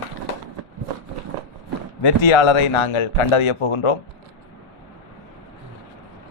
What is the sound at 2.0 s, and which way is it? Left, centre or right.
A man's voice, left.